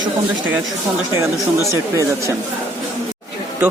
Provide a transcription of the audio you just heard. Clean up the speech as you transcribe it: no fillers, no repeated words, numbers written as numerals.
150 টাকা, 150 টাকা এত সুন্দর সেট পেয়ে যাচ্ছেন। তো।